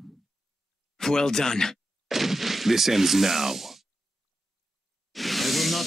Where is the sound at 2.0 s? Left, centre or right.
Centre.